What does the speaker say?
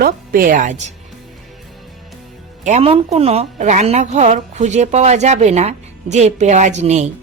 পেঁয়াজ। এমন কোনো রান্নাঘর খুঁজে পাওয়া যাবে না যে পেঁয়াজ নেই।